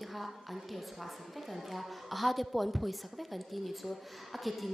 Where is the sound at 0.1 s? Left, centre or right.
Centre.